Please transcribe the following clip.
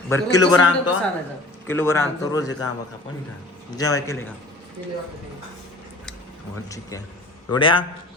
बरं, किलोभर आणतो. किलोभर आणतो, रोज एक आंबा खा. पण का जेवाय केले का? हो, ठीक आहे. एवढ्या.